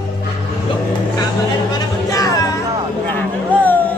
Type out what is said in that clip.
Tama na naman ako dyan!